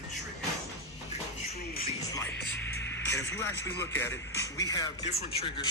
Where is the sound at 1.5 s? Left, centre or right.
Left.